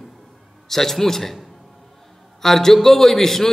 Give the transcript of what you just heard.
सचमुच है। और यज्ञ वही विष्णु।